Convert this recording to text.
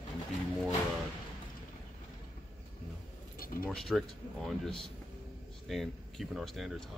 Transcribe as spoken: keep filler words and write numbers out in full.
And be more, uh, you know, more strict on just staying, keeping our standards high.